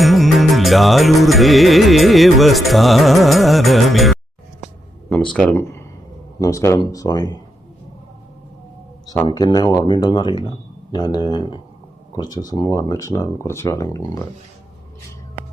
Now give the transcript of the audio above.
ലാലൂർ ദേവസ്ഥാനമേ. നമസ്കാരം, നമസ്കാരം സ്വാമി. സ്വാമിക്ക് എന്നെ ഓർമ്മയുണ്ടോയെന്ന് അറിയില്ല. ഞാൻ കുറച്ച് ദിവസം മുമ്പ് വന്നിട്ടുണ്ടായിരുന്നു, കുറച്ച് കാലം മുമ്പ്.